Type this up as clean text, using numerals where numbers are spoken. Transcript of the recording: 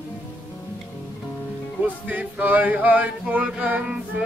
Muss die Freiheit wohl Grenzen.